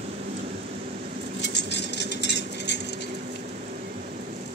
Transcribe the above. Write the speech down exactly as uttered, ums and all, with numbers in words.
(no speech)